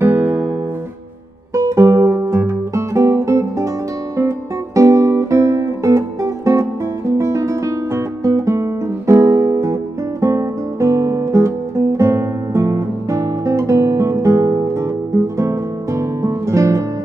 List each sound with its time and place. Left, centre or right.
0.0 s guitar: right
1.5 s music: right
4.7 s music: right
10.2 s guitar: right
15.1 s music: right